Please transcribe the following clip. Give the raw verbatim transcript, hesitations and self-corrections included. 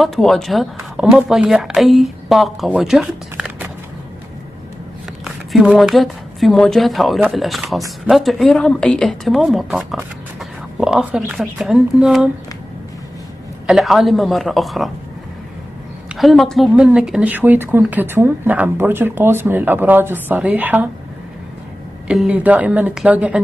تواجهه وما تضيع أي طاقة وجهد في مواجهة في مواجهة هؤلاء الأشخاص، لا تعيرهم أي اهتمام وطاقة. وآخر كرت عندنا العالمة مرة أخرى. هل مطلوب منك أن شوي تكون كتوم؟ نعم، برج القوس من الأبراج الصريحة اللي دائما تلاقي.